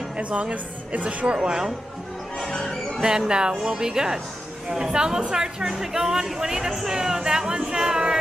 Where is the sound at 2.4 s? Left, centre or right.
Centre.